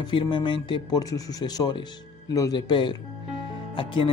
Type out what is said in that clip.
Firmemente por sus sucesores, los de Pedro, a quienes